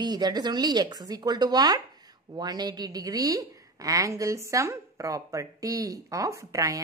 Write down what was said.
That is only x is equal to what? 180 degree angle sum property of triangle.